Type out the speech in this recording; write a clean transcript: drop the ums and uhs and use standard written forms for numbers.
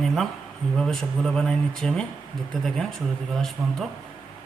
নিলাম। এইভাবে সবগুলো বানিয়ে নিচ্ছি আমি, দেখতে থাকেন শুরু থেকে লাস্ট পর্যন্ত।